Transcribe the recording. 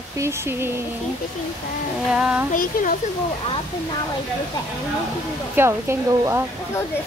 Fishing. Fishing fun. Yeah. But you can also go up and now, like, with the animals, you can go Yeah, we can go up. Let's go this.